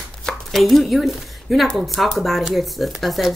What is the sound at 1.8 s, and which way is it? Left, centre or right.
Speech, centre.